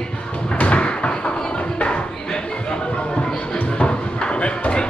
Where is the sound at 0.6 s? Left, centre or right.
Left.